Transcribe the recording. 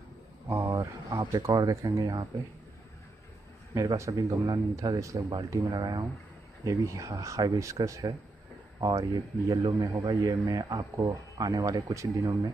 और आप एक और देखेंगे यहाँ पे, मेरे पास अभी गमला नहीं था इसलिए बाल्टी में लगाया हूँ। ये भी हाइबिस्कस है और ये येलो में होगा। ये मैं आपको आने वाले कुछ दिनों में।